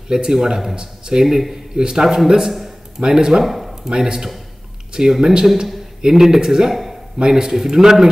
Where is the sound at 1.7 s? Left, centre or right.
Centre.